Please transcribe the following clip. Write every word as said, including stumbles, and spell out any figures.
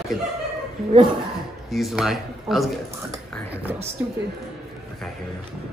I could use my. I was gonna. All right, here we go. That was stupid. Okay, here we go.